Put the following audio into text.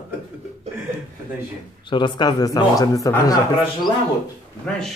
Подожди. Що розказує, сам Но вже не она соображає. Прожила вот, знаешь,